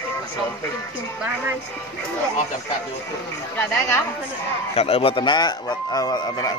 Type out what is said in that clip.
បានហើយ អស់ចាំកាត់យកទៀត កាត់ដែរកា កាត់ឲ្យវឌ្ឍនៈវឌ្ឍនៈ។